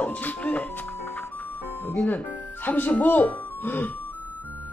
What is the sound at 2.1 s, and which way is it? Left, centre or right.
Speech, left.